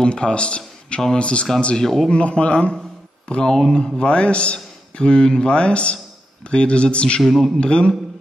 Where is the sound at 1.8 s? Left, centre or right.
Centre.